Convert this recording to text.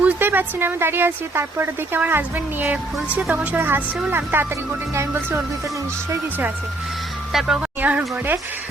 বুঝতেই পারছি না, আমি দাঁড়িয়ে আছি। তারপরে দেখি আমার হাজব্যান্ড নিয়ে খুলছে, তখন সবাই হাসছে বলে আমি তাড়াতাড়ি করে নিয়ে, আমি বলছি ওর ভিতরে নিশ্চয়ই কিছু আছে। তারপর ওখানে নেওয়ার পরে।